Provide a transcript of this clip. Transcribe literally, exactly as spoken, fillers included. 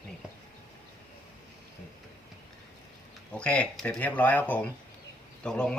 นี่ โอเค เสร็จเรียบร้อยครับผม ตกลง